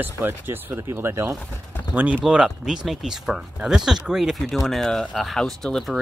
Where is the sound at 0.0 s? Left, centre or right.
Right.